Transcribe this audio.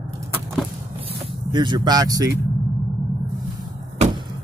Here's your back seat.